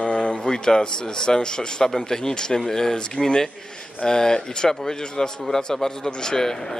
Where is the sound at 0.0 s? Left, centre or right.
Left.